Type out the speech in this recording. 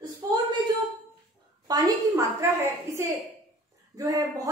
Spore में जो पानी की मात्रा है इसे जो है बहुत।